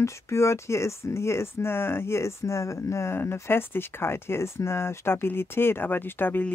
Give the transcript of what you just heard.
Spürt, hier ist eine Festigkeit, hier ist eine Stabilität, aber die Stabilität